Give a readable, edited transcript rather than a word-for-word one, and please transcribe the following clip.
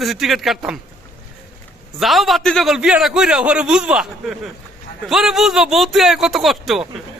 Ticket কাটতাম। যাও বাতি যখন বিয়াটা কইরা পরে বুঝবা, পরে বুঝবা বউতে কত কষ্ট।